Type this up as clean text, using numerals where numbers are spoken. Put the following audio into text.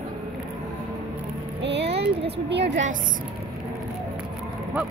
And this would be our dress.